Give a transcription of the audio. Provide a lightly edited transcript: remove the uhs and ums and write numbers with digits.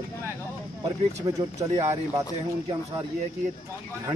परिप्रेक्ष्य में जो चली आ रही बातें हैं उनके अनुसार ये है कि ये।